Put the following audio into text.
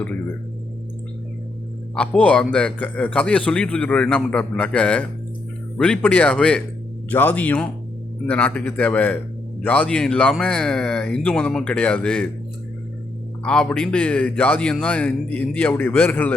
இருக்குது. அப்போது அந்த கதையை சொல்லிகிட்டு இருக்கிறவர் என்ன பண்ணுறார் அப்படின்னாக்க, வெளிப்படையாகவே ஜாதியும் இந்த நாட்டுக்கு தேவை, ஜாதியம் இல்லாமல் இந்து மதமும் கிடையாது அப்படின்ட்டு, ஜாதியம்தான் இந்தியாவுடைய வேர்கள்.